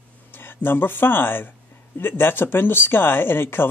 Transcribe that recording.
Number 5, that's up in the sky and it covers.